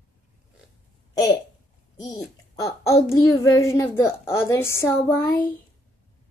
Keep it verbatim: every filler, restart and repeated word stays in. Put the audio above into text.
A, a uglier version of the other Cellboy.